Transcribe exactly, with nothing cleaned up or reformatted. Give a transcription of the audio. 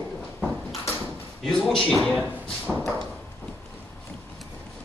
Излучение.